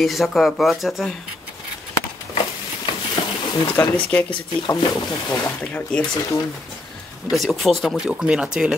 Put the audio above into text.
Deze zakken buiten zetten. Dan moet ik al eens kijken, zit die andere ook nog vol? Wacht, dat gaan we eerst doen. Want als die ook vol staat, moet die ook mee natuurlijk.